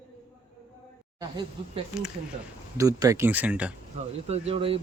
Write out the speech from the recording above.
आहे दूध packing centre. दूध पॅकिंग सेंटर. हो, इथं जेवढं.